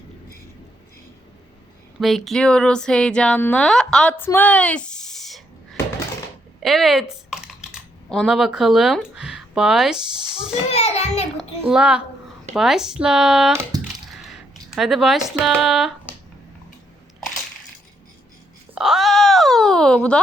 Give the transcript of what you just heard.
Bekliyoruz heyecanla. 60. Evet. Ona bakalım. Başla. Kutuyu ver anne, kutuyu. Başla. Hadi başla. Oo, bu da.